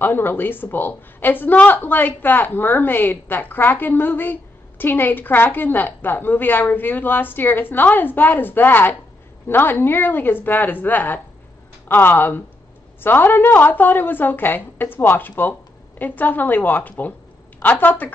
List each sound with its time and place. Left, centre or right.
0.0 s a woman's voice: left